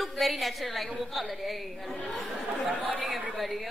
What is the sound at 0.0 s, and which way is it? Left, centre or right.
A woman's voice, centre.